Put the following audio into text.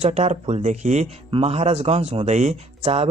चटार पुलदेखि महाराजगञ्ज हुँदै।